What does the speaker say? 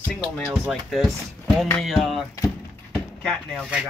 Single nails like this. Only cat nails I got.